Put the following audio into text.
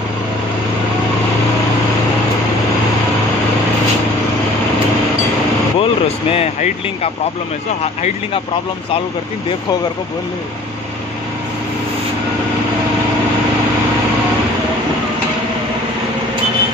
बोल रहे उसमें हाइडलिंग का प्रॉब्लम है, सो हाइडलिंग का प्रॉब्लम सॉल्व करती देखो अगर को बोल।